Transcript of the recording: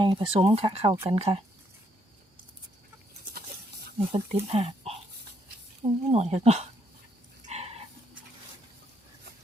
ผสมค่ะเข้ากันค่ะ นี่เพิ่นติดหาก หน่อยค่ะเนาะ